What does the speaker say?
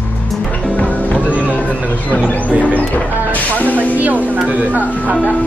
桃子柠檬跟那个西柚柠檬各一杯。桃子和西柚是吗？对对。嗯，好的。